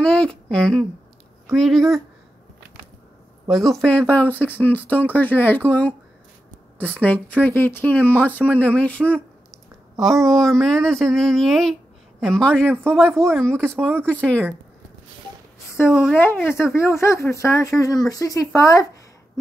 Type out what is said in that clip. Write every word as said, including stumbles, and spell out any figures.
Egg and Gravedigger, Lego Fan five oh six and Stone Crusher Asglow, the Snake Drake eighteen and Monster One Dalmatian, R O R Madness and N E eight, and Majin four by four and Lucas Water Crusader. So that is the real trucks for Sonic Series number sixty-five.